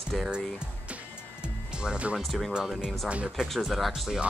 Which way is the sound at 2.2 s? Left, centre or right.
Centre.